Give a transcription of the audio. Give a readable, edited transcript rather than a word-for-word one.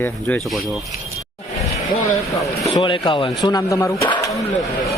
જોઈ શકો છો. 1651. શું નામ તમારું?